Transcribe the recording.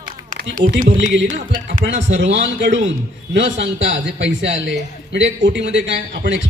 ती ओटी भरली गेली ना आपल्या आपण सर्वांकडून न सांगता जे पैसे आले, म्हणजे ओटीमध्ये काय आपण.